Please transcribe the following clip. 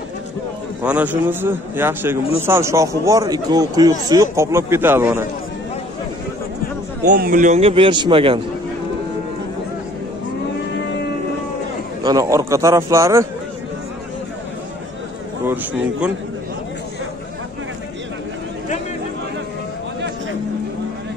Mana shunisi yaxshi ekan. Buni sal shoxi bor, ikkovi quyuq suyuq qoplab ketadi mana. 10 millionga berishmagan. Mana orqa taraflari ko'rish mumkin.